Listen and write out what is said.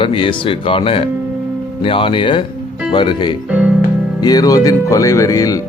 இயேசுவை காண ஞானிய வருகை. ஏரோதின் கொலை வெறியில்.